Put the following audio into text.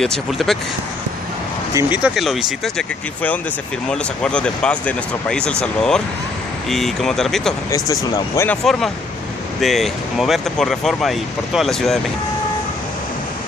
De Chapultepec. Te invito a que lo visites, ya que aquí fue donde se firmó los acuerdos de paz de nuestro país, El Salvador. Y como te repito, esta es una buena forma de moverte por Reforma y por toda la Ciudad de México.